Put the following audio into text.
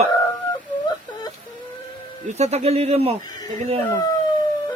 Yung sa tagiliran mo. Tagiliran mo.